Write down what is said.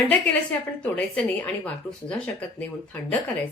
थंड केल्याशिवाय आपण तोडायचं नाही आणि वाटू सुद्धा शकत नाही, म्हणून थंड करायचं.